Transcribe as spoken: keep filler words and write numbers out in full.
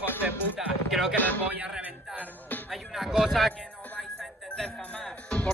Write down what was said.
Hijos de puta, creo que les voy a reventar. Hay una cosa que no vais a entender jamás.